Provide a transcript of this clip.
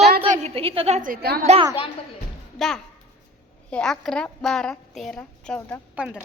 इथं 10च आहे. 10, 10, हे 11, 12, 13, 14, 15.